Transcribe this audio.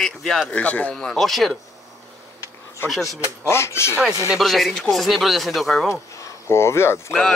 Viado, fica bom, mano. Ó o cheiro. Ó o cheiro subindo. Ó. Ah, mas vocês lembrou de acender o carvão? Ô, viado. Não,